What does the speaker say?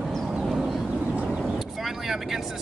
Finally, I'm against this.